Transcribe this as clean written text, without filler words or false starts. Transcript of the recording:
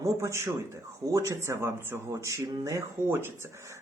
Тому почуйте, хочеться вам цього чи не хочеться.